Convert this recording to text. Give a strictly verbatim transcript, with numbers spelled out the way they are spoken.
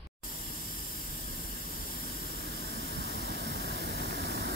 (no speech)